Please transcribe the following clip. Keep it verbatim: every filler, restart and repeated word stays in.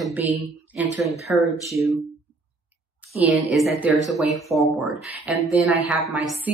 To be and to encourage you in is that there's a way forward. And then I have my